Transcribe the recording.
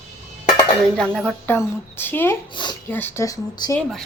এবার রান্নাঘরটা মুছে, গ্যাস ট্যাস মুছে বাসন।